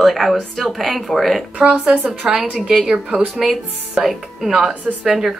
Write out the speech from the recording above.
Like, I was still paying for it. Process of trying to get your Postmates, like, not suspend your